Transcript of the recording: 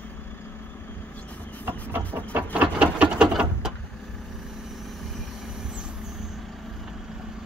(no speech)